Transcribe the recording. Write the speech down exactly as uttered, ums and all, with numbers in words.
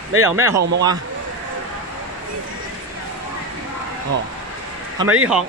你游咩項目啊？哦，係咪呢項？